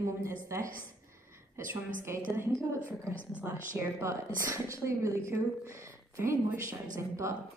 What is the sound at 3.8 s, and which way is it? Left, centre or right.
A woman's voice, right.